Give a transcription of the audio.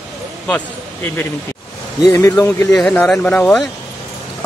बस यही मेरी विनती। ये अमीर लोगों के लिए है, नारायण बना हुआ है।